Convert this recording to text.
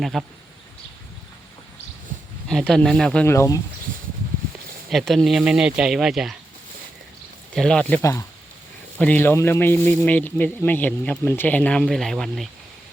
นะครับ ต้นนั้นนะเพิ่งล้ม แต่ต้นนี้ไม่แน่ใจว่าจะรอดหรือเปล่า พอดีล้มแล้วไม่เห็นครับ มันแช่น้ำไปหลายวันเลย